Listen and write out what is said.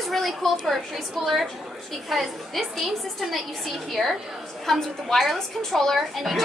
Is really cool for a preschooler because this game system that you see here comes with a wireless controller, and you